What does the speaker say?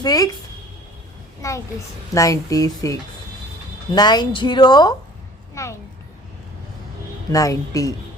6. 96. 96. 9 0. 9. 90.